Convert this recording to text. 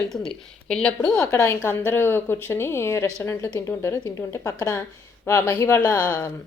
వెళ్తుంది. వెళ్ళినప్పుడు అక్కడ ఇంకా అందరూ కూర్చొని రెస్టారెంట్లో తింటూ ఉంటారు. తింటూ ఉంటే పక్కన మహి వాళ్ళ.